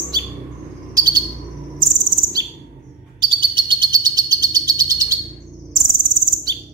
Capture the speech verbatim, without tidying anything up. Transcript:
(no speech)